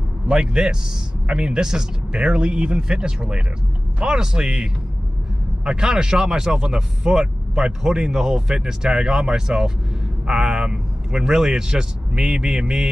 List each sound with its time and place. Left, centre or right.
0.3 s speech: centre
5.7 s a man's voice: centre